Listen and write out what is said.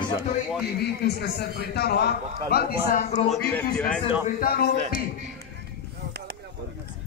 120 Virtus Castelfrentano A, Val di Sangro, Virtus Castelfrentano B.